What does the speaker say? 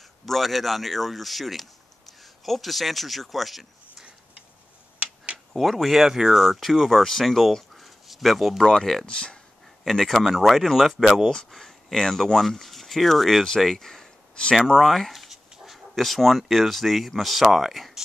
broadhead on the arrow you're shooting. Hope this answers your question. What we have here are two of our single bevel broadheads, and they come in right and left bevels, and the one here is a Samurai. This one is the Maasai.